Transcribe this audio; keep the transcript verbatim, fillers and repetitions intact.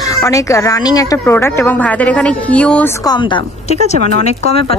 অনেক রানিং একটা প্রোডাক্ট এবং ভাইয়াদের এখানে হিউজ কম দাম, ঠিক আছে, মানে অনেক কমে পাচ্ছেন।